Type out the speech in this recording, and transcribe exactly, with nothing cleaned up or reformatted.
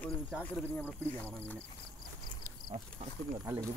ഒരു ചാക്കെടുത്തിട്ട് ഇവിടെ പിടിക്കാം മീനെ. അല്ല, ഇത്.